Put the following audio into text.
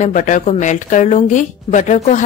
मैं बटर को मेल्ट कर लूंगी। बटर को।